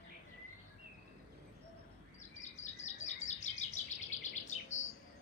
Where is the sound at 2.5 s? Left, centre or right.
Left.